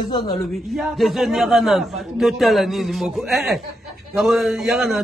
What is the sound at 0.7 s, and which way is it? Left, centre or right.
A man's voice, centre.